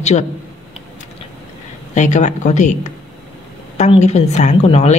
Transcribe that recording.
Trượt. Đây, các bạn có thể tăng cái phần sáng của nó lên.